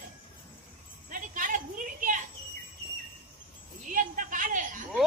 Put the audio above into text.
இல்லாட்டி காலை குருவிக்க. ஐயோ, இந்த காலு.